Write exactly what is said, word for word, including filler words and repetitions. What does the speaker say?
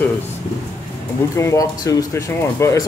And we can walk to Station One, but it's